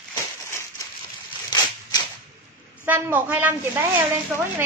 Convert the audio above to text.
Xanh 125 chị bé heo lên số giùm.